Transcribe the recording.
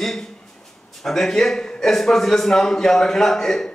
अब देखिए एस्परजिलस नाम याद रखना।